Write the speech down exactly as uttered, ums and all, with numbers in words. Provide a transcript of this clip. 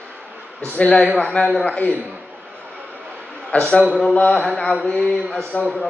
Bismillahirrahmanirrahim. Astaghfirullahalazim, astaghfirullah.